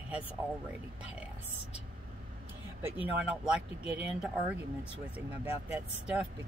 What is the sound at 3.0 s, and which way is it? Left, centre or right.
Speech, centre.